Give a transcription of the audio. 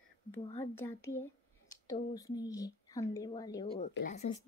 बहुत जाती है, तो उसने ये अंधे वाले वो ग्लासेस।